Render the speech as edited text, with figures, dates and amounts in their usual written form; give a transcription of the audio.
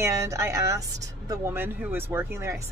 And I asked the woman who was working there, I said,